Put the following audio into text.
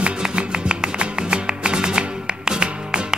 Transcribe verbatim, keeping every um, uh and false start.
(no speech)